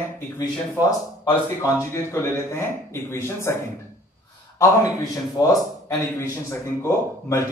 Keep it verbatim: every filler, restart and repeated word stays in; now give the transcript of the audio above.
Equation first और इसके conjugate को ले लेते हैं इक्वेशन सेकंड। अब हम equation first and equation second को मल्टीप्लाई।